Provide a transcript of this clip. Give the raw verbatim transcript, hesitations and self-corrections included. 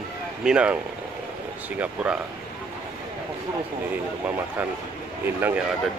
Minang, Singapura. Ini rumah makan Minang yang ada.